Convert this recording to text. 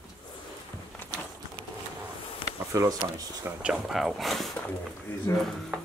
I feel like something's just going to jump out. Yeah, he's.